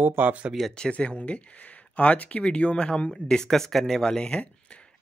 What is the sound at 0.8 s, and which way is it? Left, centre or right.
Speech, left.